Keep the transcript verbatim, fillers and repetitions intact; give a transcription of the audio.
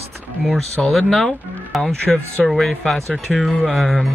More solid now. Downshifts are way faster too. Um,